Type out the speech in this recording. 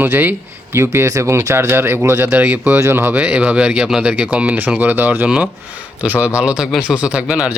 অনুযায়ী ইউপিএস এবং চার্জার এগুলো যাদের আর কি প্রয়োজন হবে, এভাবে আর কি আপনাদেরকে কম্বিনেশন করে দেওয়ার জন্য। তো সবাই ভালো থাকবেন, সুস্থ থাকবেন। আর।